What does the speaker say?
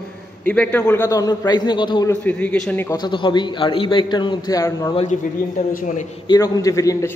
এই বাইকটার কলকাতা অন্য প্রাইস নিয়ে কথা বলবো, স্পেসিফিকেশান নিয়ে কথা তো হবেই। আর এই বাইকটার মধ্যে আর নর্মাল যে ভেরিয়েন্টটা রয়েছে, মানে এরকম যে ভেরিয়েন্টটা।